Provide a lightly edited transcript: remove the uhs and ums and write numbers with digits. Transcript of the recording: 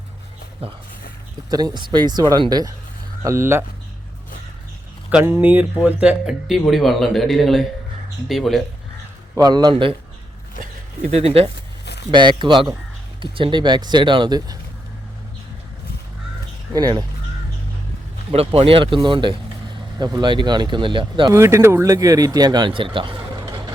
ഇത്രയും സ്പേസ് ഇവിടെ ഉണ്ട്. നല്ല കണ്ണീർ പോലത്തെ അടിപൊളി വെള്ളമുണ്ട്. കണ്ടില്ലേ നിങ്ങൾ? അടിപൊളി വെള്ളമുണ്ട്. ഇതിന്റെ ബാക്ക് ഭാഗം, കിച്ചന്റെ ബാക്ക് സൈഡാണിത്. ഇങ്ങനെയാണ്. ഇവിടെ പണി നടക്കുന്നതുകൊണ്ട് ഞാൻ ഫുള്ളായിട്ട് കാണിക്കുന്നില്ല. ഇതാ വീട്ടിന്റെ ഉള്ളിൽ കയറിയിട്ട് ഞാൻ കാണിച്ചിട്ടാ.